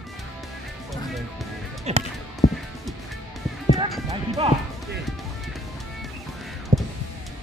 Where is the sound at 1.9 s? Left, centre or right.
Centre.